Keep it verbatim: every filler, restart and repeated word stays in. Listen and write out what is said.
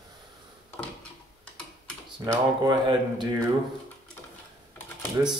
So now I'll go ahead and do this.